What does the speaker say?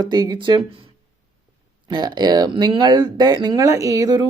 പ്രത്യേകിച്ച് നിങ്ങൾ ഏതൊരു